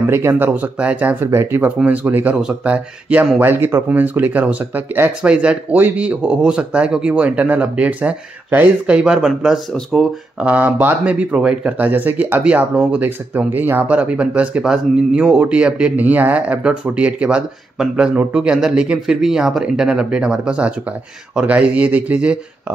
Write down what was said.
कैमरे के अंदर हो सकता है, चाहे फिर बैटरी परफॉर्मेंस को लेकर हो सकता है, या मोबाइल की परफॉर्मेंस को लेकर हो सकता है, XYZ कोई भी हो सकता है, क्योंकि वो इंटरनल अपडेट्स हैं। गाइज कई बार OnePlus उसको बाद में भी प्रोवाइड करता है, जैसे कि अभी आप लोगों को देख सकते होंगे यहाँ पर अभी OnePlus के पास new OTA update नहीं आया है F.48 के बाद OnePlus Nord 2 के अंदर, लेकिन फिर भी यहाँ पर इंटरनल अपडेट हमारे पास आ चुका है। और गाइज ये देख लीजिए।